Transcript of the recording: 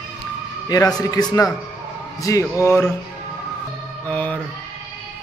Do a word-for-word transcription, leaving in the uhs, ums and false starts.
ये रहा श्री कृष्णा जी और और।